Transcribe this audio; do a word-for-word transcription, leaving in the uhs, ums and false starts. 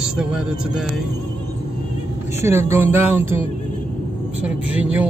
The weather today. I should have gone down to sort of Gignod.